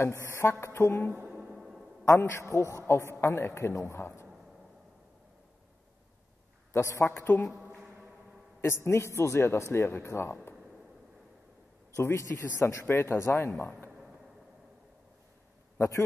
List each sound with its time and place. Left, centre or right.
0.0 s a man's voice: left
1.3 s music: centre
2.0 s a man's voice: left
6.7 s a man's voice: left
7.1 s a woman's voice: left
8.5 s a man's voice: left
11.9 s a man's voice: left